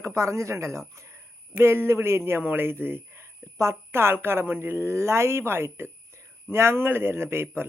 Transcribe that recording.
ഒക്കെ പറഞ്ഞിട്ടുണ്ടല്ലോ. വെല്ലുവിളി തന്നെയാണ് മോളെ ഇത്. 10 ആൾക്കാരുടെ മുന്നിൽ ലൈവായിട്ട് ഞങ്ങൾ തരുന്ന പേപ്പറിൽ.